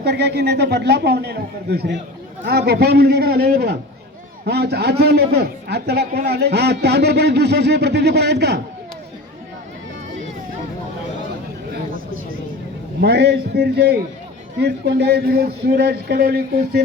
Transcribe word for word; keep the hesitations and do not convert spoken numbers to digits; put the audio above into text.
लवकर घ्या की नाही तर बदला पाहुणे लवकर दुसरे. हा, गोपाळ मुलगेकर आलेले बघा. हा, आज चला लवकर. आज चला, कोण आले? हा, त्याबरोबर दुसरे प्रतिनिधी कोण आहेत का? महेश बिरजे तीर्थकोंडे विरुद्ध सूरज कडोली कुस्ती.